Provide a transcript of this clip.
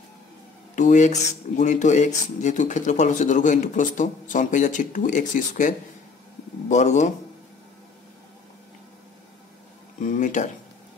2x গুণিত x, যেহেতু ক্ষেত্রফল হচ্ছে দৈর্ঘ্য ইন্টু প্রস্থ, সমান পেয়ে যাচ্ছি 2x square বর্গ মিটার।